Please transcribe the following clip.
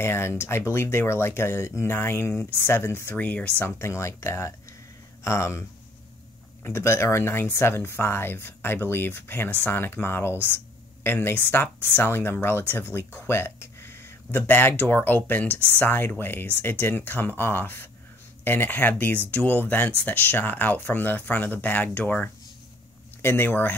And I believe they were like a 973 or something like that. Or a 975, I believe, Panasonic models. And they stopped selling them relatively quick. The bag door opened sideways. It didn't come off. And it had these dual vents that shot out from the front of the bag door. And they were a